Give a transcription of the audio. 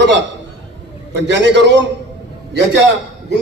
पण जेणेकरून याच्या.